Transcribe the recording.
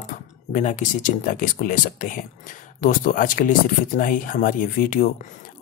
बिना किसी चिंता के इसको ले सकते हैं। दोस्तों, आज के लिए सिर्फ इतना ही। हमारी ये वीडियो।